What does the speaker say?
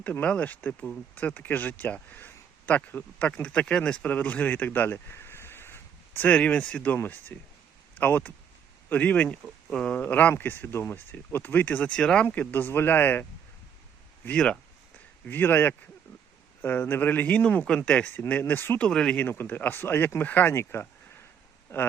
Ти мелеш, типу, це таке життя. Так, таке несправедливе і так далі. Це рівень свідомості. А от рівень рамки свідомості. От вийти за ці рамки дозволяє віра. Віра як не в релігійному контексті, не суто в релігійному контексті, а як механіка.